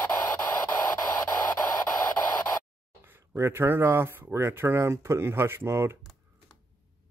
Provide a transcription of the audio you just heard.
We're going to turn it off. We're going to turn it on, put it in hush mode.